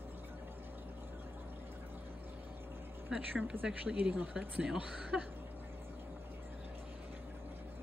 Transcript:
That shrimp is actually eating off that snail.